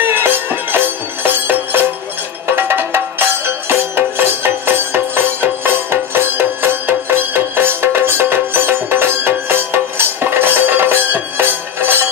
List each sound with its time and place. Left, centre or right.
0.0 s music: right